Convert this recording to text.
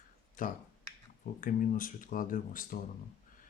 Так, поки мінус відкладемо в сторону.